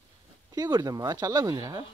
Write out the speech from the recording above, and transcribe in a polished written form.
తీయకూడదమ్మా, చల్లగా ఉందిరా.